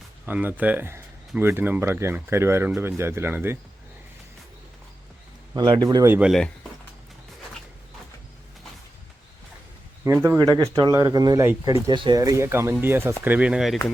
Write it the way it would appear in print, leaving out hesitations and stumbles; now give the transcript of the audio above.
അന്നത്തെ വീട്ടു നമ്പറൊക്കെയാണ്. കരുവാരക്കുണ്ട് പഞ്ചായത്തിലാണിത്. നല്ല അടിപൊളി വൈബല്ലേ? ഇങ്ങനത്തെ വീടൊക്കെ ഇഷ്ടമുള്ളവർക്കൊന്ന് ലൈക്ക് അടിക്കുക, ഷെയർ ചെയ്യുക, കമൻറ്റ് ചെയ്യുക, സബ്സ്ക്രൈബ് ചെയ്യുന്ന കാര്യമൊക്കെ.